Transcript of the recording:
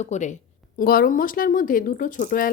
করে। গরম মশলার মধ্যে দুটো ছোটো।